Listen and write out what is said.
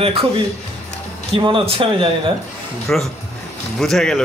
খুবই কি মনে হচ্ছে আমি জানি না। ব্রো, বোঝা গেল।